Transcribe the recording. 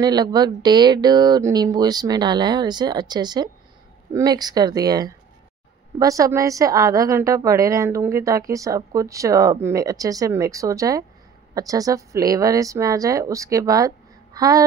मैंने लगभग 1.5 नींबू इसमें डाला है और इसे अच्छे से मिक्स कर दिया है। बस अब मैं इसे आधा घंटा पड़े रहने दूंगी ताकि सब कुछ अच्छे से मिक्स हो जाए, अच्छा सा फ्लेवर इसमें आ जाए। उसके बाद हर